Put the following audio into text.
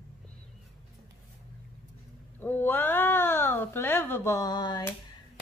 Wow, clever boy.